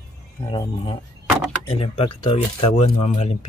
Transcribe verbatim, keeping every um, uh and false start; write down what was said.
Ahora vamos a... El empaque todavía está bueno, vamos a limpiar.